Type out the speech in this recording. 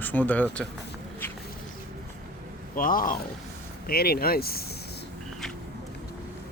সুন্দর দেখা যাচ্ছে। Wow, very nice.